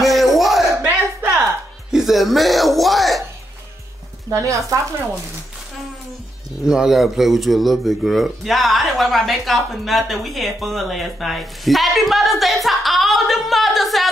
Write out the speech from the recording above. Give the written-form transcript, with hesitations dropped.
Man, what? Messed up. He said, man, what? Danielle, stop playing with me. You know I gotta play with you a little bit, girl. Yeah, I didn't wipe my makeup off for nothing. We had fun last night. Happy Mother's Day to all the mothers out